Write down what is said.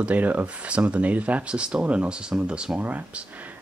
The data of some of the native apps is stored and also some of the smaller apps.